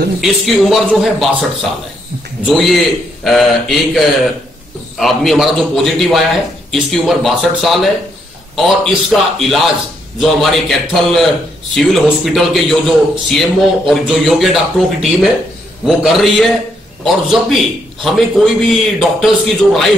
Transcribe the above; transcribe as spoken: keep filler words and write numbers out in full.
इसकी उम्र जो है बासठ साल है। जो ये एक आदमी हमारा जो पॉजिटिव आया है, इसकी उम्र बासठ साल है और इसका इलाज जो हमारे कैथल सिविल हॉस्पिटल के जो जो सीएमओ और जो योग्य डॉक्टरों की टीम है वो कर रही है। और जब भी हमें कोई भी डॉक्टर्स की जो राय।